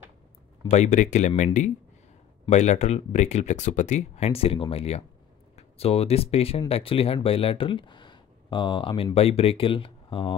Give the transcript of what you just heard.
Bibrachial MND, bilateral brachial plexopathy and syringomyelia. So this patient actually had bilateral, bibrachial